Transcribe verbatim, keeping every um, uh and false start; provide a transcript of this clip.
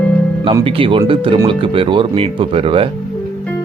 நம்பிக்கை கொண்டு திருமுழுக்கு பெறுவோர் மீட்பு பெறுவர்.